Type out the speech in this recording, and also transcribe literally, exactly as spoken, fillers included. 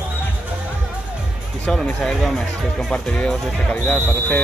Y solo Misael Gómez les comparte videos de esta calidad para ustedes.